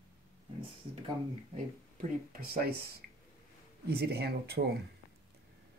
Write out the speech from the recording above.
And this has become a pretty precise, easy to handle tool.